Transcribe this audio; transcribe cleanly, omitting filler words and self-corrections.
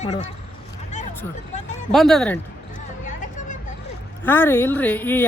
ಮಾಡುವ ಬಂದದ್ರಿ. ಹಾಂ ರೀ, ಇಲ್ರಿ ಈ.